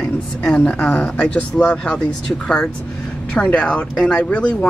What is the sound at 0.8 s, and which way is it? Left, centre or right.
A woman's voice, left.